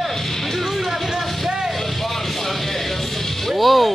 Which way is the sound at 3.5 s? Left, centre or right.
Centre.